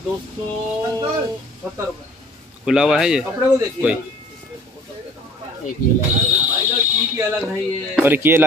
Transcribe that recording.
270 रुपये। खुला हुआ है ये कपड़े को देखिए कोई। एक ये अलग है ये। और एक ये।